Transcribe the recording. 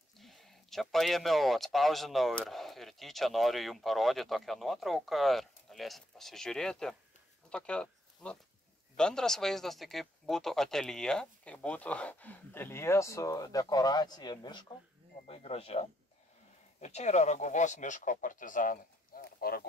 Čia paėmiau, atspausdinau ir tyčia noriu jum parodyt tokią nuotrauką ir galėsit pasižiūrėti. Nu, tokia, nu, bendras vaizdas, tai kaip būtų ateljė, kaip būtų ateljė su dekoracija miško, labai gražia. Ir čia yra Raguvos miško partizanai, arba